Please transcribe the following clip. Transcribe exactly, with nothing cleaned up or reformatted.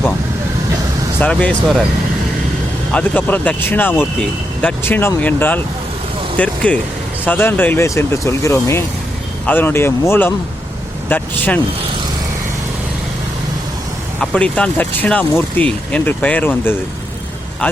சரபேஸ்வரர். அதுக்கப்புறம் தட்சிணாமூர்த்தி. தட்சிணம் என்றால் தெற்கு, சதர்ன் ரயில்வேஸ் என்று சொல்கிறோமே, அதனுடைய மூலம் தட்சன். அப்படித்தான் தட்சிணாமூர்த்தி என்று பெயர் வந்தது.